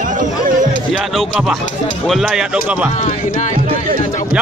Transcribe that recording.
Ya ɗau ƙafa, wallahi ya ɗau ƙafa.